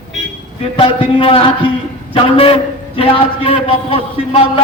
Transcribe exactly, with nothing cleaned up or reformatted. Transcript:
তিনিও একই জানলেন যে আজকে পশ্চিমবাংলা।